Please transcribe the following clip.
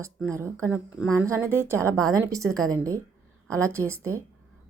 వస్తున్నారు. కానీ మనసు అనేది చాలా బాధ అనిపిస్తుంది కదండి అలా చేస్తే.